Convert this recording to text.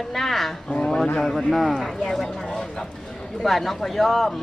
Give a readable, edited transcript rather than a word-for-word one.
หน้า อ๋อยายวันหน้า ยายวันนา อยู่บ้านน้องพะยอม